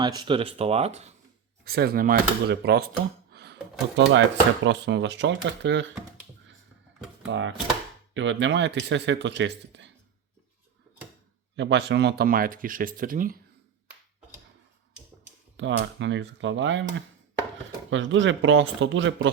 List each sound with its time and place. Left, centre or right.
0.0 s speech: centre
1.6 s speech: right
3.3 s a sound: right
4.6 s speech: right
7.3 s speech: right
11.5 s speech: right
15.5 s speech: right
17.9 s speech: right